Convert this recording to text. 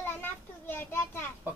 Enough to be a daughter.